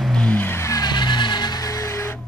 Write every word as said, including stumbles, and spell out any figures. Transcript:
(no speech)